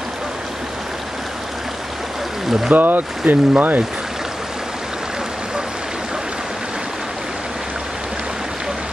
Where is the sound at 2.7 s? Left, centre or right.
Right.